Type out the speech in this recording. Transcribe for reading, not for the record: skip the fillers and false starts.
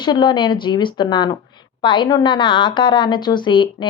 మనుషుల్లో నేను జీవిస్తున్నాను. పైనున్న నా ఆకారాన్ని చూసి.